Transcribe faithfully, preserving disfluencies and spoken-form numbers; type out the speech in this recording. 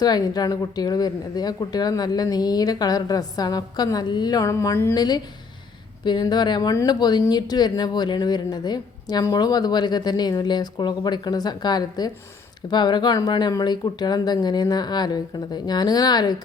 കഴിഞ്ഞിട്ടാണ് കുട്ടികൾ വരുന്നത്. ആ കുട്ടികൾ നല്ല നീല കളർ ഡ്രസ്സാണ്. ഒക്കെ നല്ലോണം മണ്ണിൽ, പിന്നെന്താ പറയുക, മണ്ണ് പൊതിഞ്ഞിട്ട് വരുന്ന പോലെയാണ് വരുന്നത്. നമ്മളും അതുപോലെയൊക്കെ തന്നെയായിരുന്നു അല്ലേ സ്കൂളൊക്കെ പഠിക്കുന്ന കാലത്ത്. ഇപ്പോൾ അവരെ കാണുമ്പോഴാണ് നമ്മൾ ഈ കുട്ടികളെന്താ എങ്ങനെയെന്ന് ആലോചിക്കണത്. ഞാനിങ്ങനെ ആലോചിക്കും.